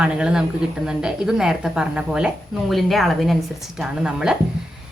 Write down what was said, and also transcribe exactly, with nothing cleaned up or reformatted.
നമുക്ക് കിട്ടുന്നുണ്ട്. ഇത് നേരത്തെ പറഞ്ഞ പോലെ നൂലിന്റെ അളവിനനുസരിച്ചിട്ടാണ് നമ്മൾ.